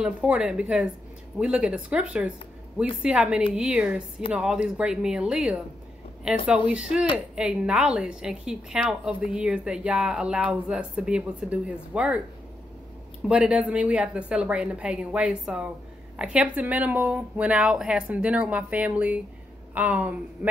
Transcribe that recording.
Important because we look at the scriptures, we see how many years, you know, all these great men live. And so we should acknowledge and keep count of the years that Yah allows us to be able to do his work. But it doesn't mean we have to celebrate in the pagan way. So I kept it minimal, went out, had some dinner with my family,